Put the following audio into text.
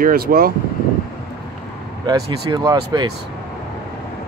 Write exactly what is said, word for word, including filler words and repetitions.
Here as well. But as you can see, a lot of space.